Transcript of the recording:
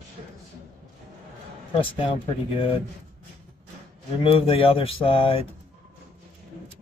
Press down pretty good. Remove the other side.